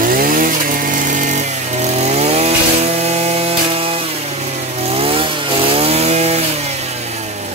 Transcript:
(no speech)